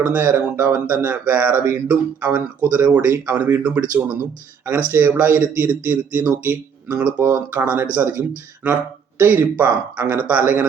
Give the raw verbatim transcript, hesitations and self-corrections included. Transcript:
നേരം കൊണ്ട് അവൻ തന്നെ വേറെ വീണ്ടും അവൻ കുതിര ഓടി അവന് വീണ്ടും പിടിച്ചു കൊണ്ടുവന്നു. അങ്ങനെ സ്റ്റേബിളായി ഇരുത്തി ഇരുത്തി ഇരുത്തി നോക്കി നിങ്ങളിപ്പോൾ കാണാനായിട്ട് സാധിക്കും. ഒറ്റ ഇരിപ്പാണ്. അങ്ങനെ തല ഇങ്ങനെ.